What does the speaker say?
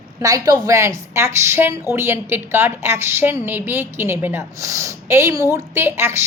Knight of Wands, action oriented card, action নেবে কি নেবে না এই মুহূর্তে।